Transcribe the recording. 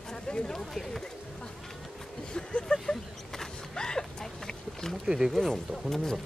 もうちょいでかいのかも。こんなもんだった。